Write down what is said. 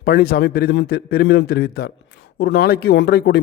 பழனிசாமி பெருமிதம் தெரிவித்தார். ஒரு நாளைக்கு 1.5 கோடி.